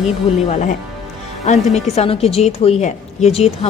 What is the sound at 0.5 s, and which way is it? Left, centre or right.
A woman's voice, left.